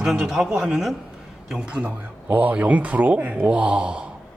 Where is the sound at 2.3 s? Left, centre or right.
Right.